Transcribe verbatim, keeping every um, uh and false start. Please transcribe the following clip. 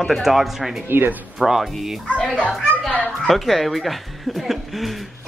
The dog's trying to eat his froggy. There we go. We got him. Okay, we got. Okay.